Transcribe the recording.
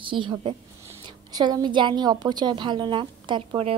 কি হবে। আসলে আমি জানি অপচয় ভালো না, তারপরে।